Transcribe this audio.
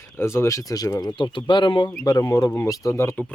залишаться живими. Тобто беремо, робимо стандартну.